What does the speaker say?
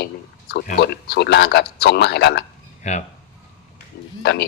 สูตรบนสูตรล่างก็ส่งมาให้แล้วล่ะ ครับ ตอนนี้